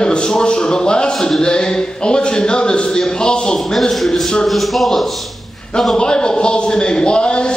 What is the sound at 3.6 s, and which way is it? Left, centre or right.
A man's voice, centre.